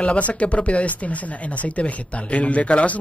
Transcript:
Calabaza, ¿qué propiedades tienes en aceite vegetal? El de calabaza es